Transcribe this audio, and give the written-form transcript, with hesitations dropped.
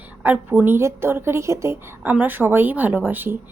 আর পনিরের তরকারি খেতে আমরা সবাই ভালোবাসি।